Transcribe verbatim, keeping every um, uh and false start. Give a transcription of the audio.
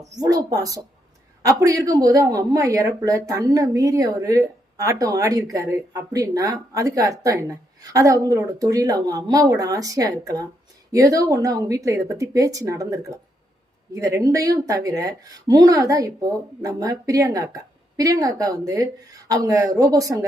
அவ்வளோ பாசம். அப்படி இருக்கும்போது அவங்க அம்மா இறப்புல தன்னை மீறி அவரு ஆட்டம் ஆடி இருக்காரு அப்படின்னா அதுக்கு அர்த்தம் என்ன? அது அவங்களோட தொழில், அவங்க அம்மாவோட ஆசையா இருக்கலாம். ஏதோ ஒண்ணு அவங்க வீட்டுல இதை பத்தி பேச்சு நடந்திருக்கலாம். இதை ரெண்டையும் தவிர மூணாவதா இப்போ நம்ம பிரியங்கா அக்கா. பிரியங்கா அக்கா வந்து அவங்க ரோபோ சங்கர்.